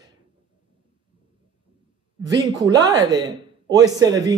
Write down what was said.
Vinculare o essere